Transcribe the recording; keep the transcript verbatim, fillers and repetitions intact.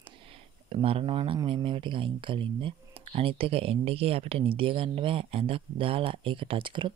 මරනවා නම් මේ මේවා ටික අයින් කරලා ඉන්න. අනිත් එක එන්ඩ් එකේ අපිට නිදිය ගන්න බෑ. ඇඳක් දාලා ඒක ටච් කරොත්.